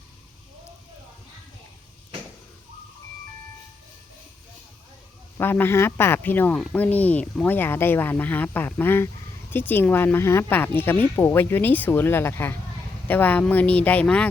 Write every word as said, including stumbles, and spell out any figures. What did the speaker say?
ว่านมหาปราบพี่น้องมื้อนี้หมอยาได้ว่านมหาปราบมาที่จริงว่านมหาปราบนี่ก็มีปลูกไว้อยู่ในศูนย์แล้วล่ะค่ะ แต่ว่ามื้อนี้ได้มา